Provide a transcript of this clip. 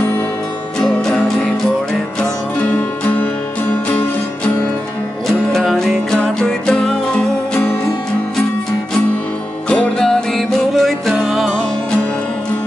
थोड्यांनी पळयता, उतरांनी कातयता, कोर्दांनी उलयता.